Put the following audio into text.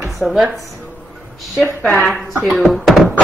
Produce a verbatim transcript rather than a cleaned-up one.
So let's shift back to